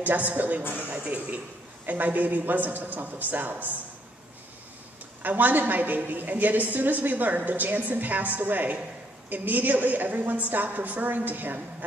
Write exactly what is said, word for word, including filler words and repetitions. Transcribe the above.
Desperately wanted my baby, and my baby wasn't a clump of cells. I wanted my baby, and yet as soon as we learned that Jansen passed away, immediately everyone stopped referring to him.